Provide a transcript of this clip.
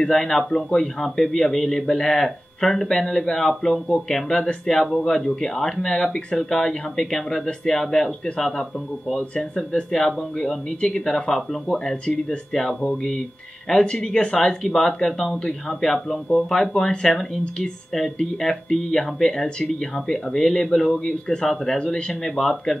Design आप लोगों को यहाँ पे भी अवेलेबल है। फ्रंट पैनल पे आप लोगों को कैमरा दस्तयाब होगा जो कि 8 मेगापिक्सल का यहाँ पे कैमरा दस्तयाब है। उसके साथ आप लोगों को कॉल सेंसर दस्तयाब होंगे और नीचे की तरफ आप लोगों को LCD दस्तयाब होगी। LCD के साइज़ की बात करता हूँ तो यहाँ पे आप लोगों को 5.7 इंच की TFT यहाँ पे LCD यहाँ पे अवेलेबल होगी। उसके साथ रेजोल्यूशन में बात करता